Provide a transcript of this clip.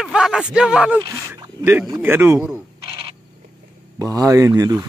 Panas dia, panas. Dia, aduh. Bahaya ini, aduh.